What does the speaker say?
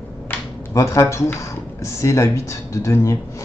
Votre atout, c'est la 8 de denier.